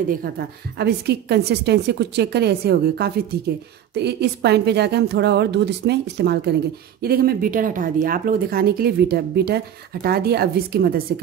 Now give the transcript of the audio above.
देखा था। अब इसकी कंसिस्टेंसी कुछ चेक करें, ऐसे हो गई, काफ़ी ठीक है। तो इस पॉइंट पे जाकर हम थोड़ा और दूध इसमें इस्तेमाल करेंगे। ये देखिए मैं बीटर हटा दिया, आप लोग दिखाने के लिए बीटर हटा दिया। अब इसकी मदद से।